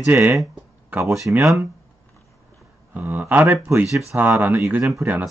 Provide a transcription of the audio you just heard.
예제에 가보시면 RF24라는 example이 하나.